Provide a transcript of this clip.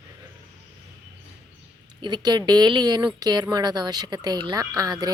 ಇದಕ್ಕೆ ಡೈಲಿ ಏನು ಕೇರ್ ಮಾಡೋದು ಅವಶ್ಯಕತೆ ಇಲ್ಲ, ಆದರೆ.